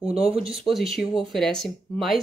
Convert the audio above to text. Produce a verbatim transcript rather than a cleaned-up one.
O novo dispositivo oferece mais